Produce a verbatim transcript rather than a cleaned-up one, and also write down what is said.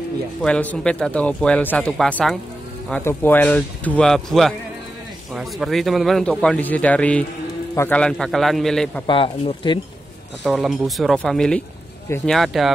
Iya. Poel sumpit atau poel satu pasang atau poel dua buah. Nah, seperti itu teman-teman untuk kondisi dari bakalan-bakalan milik Bapak Nurdin atau Lembu Suro Family. Biasanya ada.